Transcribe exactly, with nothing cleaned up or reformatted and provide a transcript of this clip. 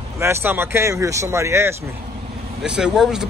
Last time I came here, somebody asked me. They said, where was the